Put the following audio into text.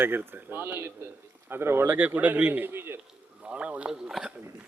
ಆಗಿರ್ತದೆ. ಅದರ ಒಳಗೆ ಕೂಡ ಗ್ರೀನ್. ಬಹಳ ಒಳ್ಳೆದು.